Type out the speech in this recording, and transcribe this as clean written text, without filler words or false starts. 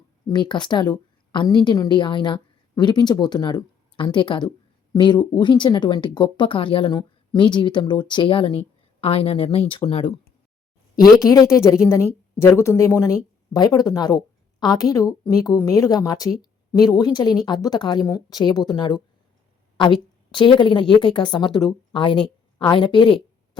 మీ కష్టాలు అన్నింటి నుండి ఆయన విడిపించబోతున్నాడు. అంతేకాదు, మీరు ఊహించినటువంటి గొప్ప కార్యాలను మీ జీవితంలో చేయాలని ఆయన నిర్ణయించుకున్నాడు. ఏ కీడైతే జరిగిందని, జరుగుతుందేమోనని భయపడుతున్నారో ఆ కీడు మీకు మేలుగా మార్చి మీరు ఊహించలేని అద్భుత కార్యము చేయబోతున్నాడు. అవి చేయగలిగిన ఏకైక సమర్థుడు ఆయనే. ఆయన పేరే.